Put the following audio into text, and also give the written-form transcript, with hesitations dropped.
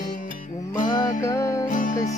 Umagang kay.